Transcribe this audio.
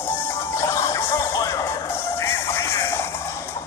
Computer player defeated.